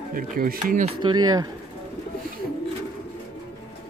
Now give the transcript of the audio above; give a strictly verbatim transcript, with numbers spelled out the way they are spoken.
Ir kiaušinius turėjo.